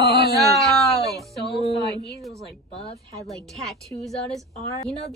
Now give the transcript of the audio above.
No. Actually so fun. He was like buff, had like tattoos on his arm. You know.